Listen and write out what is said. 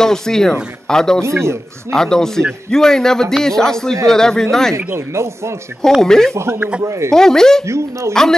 Don't see him. I don't see him. I don't see. You ain't never did. I sleep good every night. You can't go no function. Who, me? Who, me? You know. I'm